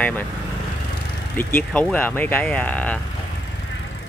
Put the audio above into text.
Mà đi chiết khấu ra mấy cái.